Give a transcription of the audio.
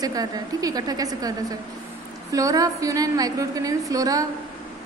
कर रहा है, ठीक है, इकट्ठा कैसे कर रहा है sir. Flora, fauna and micro organism, flora।